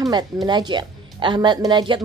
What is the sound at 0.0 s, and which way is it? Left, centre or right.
Speech, centre.